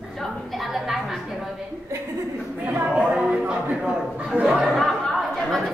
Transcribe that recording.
ចុះអ្នកអត់លើកដៃប៉ុន្មានភាគរយវិញ? 110%។ 110 អូ ចឹងបាន។